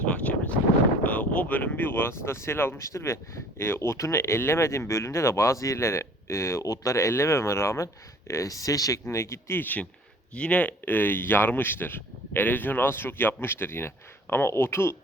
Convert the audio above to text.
Bahçemiz. O bölüm bir orası da sel almıştır ve otunu ellemediğim bölümde de bazı yerlere otları ellememe rağmen sel şeklinde gittiği için yine yarmıştır. Erozyon az çok yapmıştır yine. Ama otu